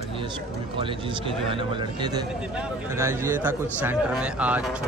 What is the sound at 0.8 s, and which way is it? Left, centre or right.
Speech, right.